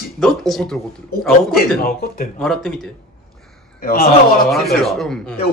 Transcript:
どっち？怒ってる怒ってる。あ、怒ってんの？あ、怒ってんの。笑ってみて。いや、それは笑ってるわ。うん。で、